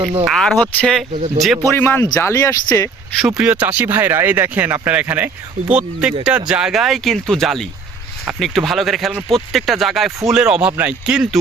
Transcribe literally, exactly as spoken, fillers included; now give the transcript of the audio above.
আর হচ্ছে যে পরিমাণ জালি আসছে সুপ্রিয় চাষি ভাইরা, এই দেখেন আপনারা এখানে প্রত্যেকটা জায়গায় কিন্তু জালি। আপনি একটু ভালো করে খেয়াল করুন, প্রত্যেকটা জায়গায় ফুলের অভাব নাই, কিন্তু।